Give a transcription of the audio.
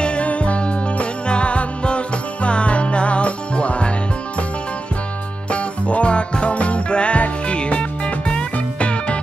And I must find out why before I come back here.